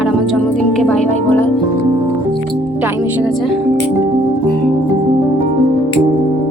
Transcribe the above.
আর আমার জন্মদিনকে bye bye বলার time এসে গেছে।